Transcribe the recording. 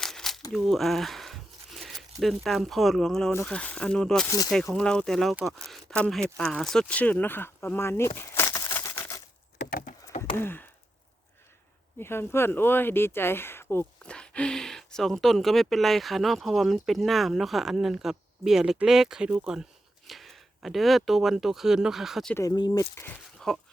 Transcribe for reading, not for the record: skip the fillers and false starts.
อยู่ เดินตามพ่อหลวงเราเนาะคะอนุรักษ์ไม่ใช่ของเราแต่เราก็ทำให้ป่าสดชื่นนะคะ ประมาณนี้ นี่ค่ะเพื่อนโอ้ยดีใจปลูก สองต้นก็ไม่เป็นไรค่ะเนาะเพราะว่ามันเป็นน้ำเนาะค่ะอันนั้นกับเบี้ยเล็กๆให้ดูก่อน อะเด้อตัววันตัวคืนเนาะค่ะเขาจะได้มีเม็ดเพาะ